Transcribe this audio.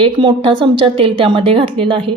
एक मोठा चमचा तेल त्यामध्ये घातलेला आहे.